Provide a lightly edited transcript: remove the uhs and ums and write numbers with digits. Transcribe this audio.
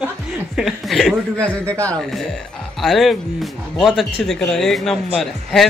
Photo कैसे दिखा रहा हूँ? अरे बहुत अच्छे दिख रहा है, एक नंबर है।